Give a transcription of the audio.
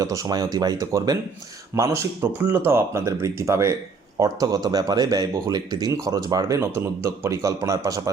যত সময় অতিবাহিত করবেন, মানসিক প্রফুল্লতাও আপনাদের বৃদ্ধি পাবে। অর্থগত ব্যাপারে ব্যয়বহুল একটি দিন, খরচ বাড়বে। নতুন উদ্যোগ পরিকল্পনার পাশাপাশি।